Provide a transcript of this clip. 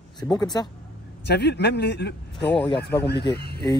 C'est bon comme ça? Tu as vu, même les. Frérot, regarde, c'est pas compliqué. Et